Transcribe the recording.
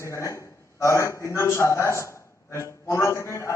এখানে, তাহলে 3 নং 27, 15 থেকে।